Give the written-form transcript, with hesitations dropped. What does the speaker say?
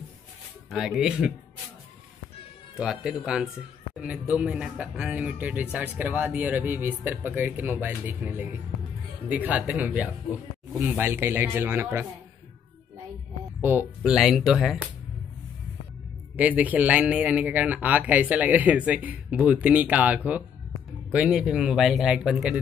आ गई। तो आते दुकान से। तुमने 2 महीना का अनलिमिटेड रिचार्ज करवा दिया और अभी बिस्तर पकड़ के मोबाइल देखने लगे। दिखाते हैं अभी आपको। मोबाइल का ही लाइट जलवाना पड़ा। ओ लाइन तो है गाइस, देखिए लाइन नहीं रहने के कारण आँख ऐसा लग रहा है जैसे भूतनी का आँख हो। कोई नहीं, फिर मोबाइल का लाइट बंद कर।